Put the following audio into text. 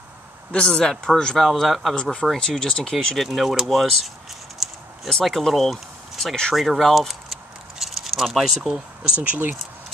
This is that purge valve I was referring to, just in case you didn't know what it was. It's like a little, it's like a Schrader valve on a bicycle, essentially.